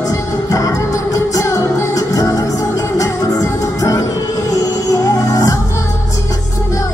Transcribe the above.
바람만큼 좋은 거울 속에 난 still pretty, yeah. Oh no, 지났어.